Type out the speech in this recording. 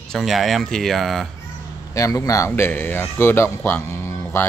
Trong nhà em thì em lúc nào cũng để cơ động khoảng vài.